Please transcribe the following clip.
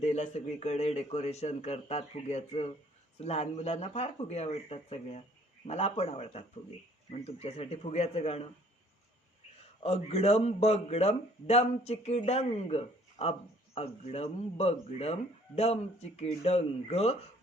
डेला सगळीकडे डेकोरेशन करतात फुग्याचं. लहान मुलांना फार फुगे आवडतात सगळ्या. मला पण आवडतात फुगे, म्हणून तुमच्यासाठी फुग्याचं गाणं. अगडम बगडम डम चिकी डंग, अगडम बगडम डम चिकी डंग.